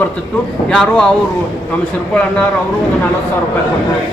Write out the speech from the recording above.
ಬರ್ತಿತ್ತು. ಯಾರೋ ಅವರು ನಮ್ಮ ಶಿರ್ಕೊಳ ಅಣ್ಣಾರು ಅವರು ಒಂದು 40,000 ರೂಪಾಯಿ ಕೊಟ್ಟರು.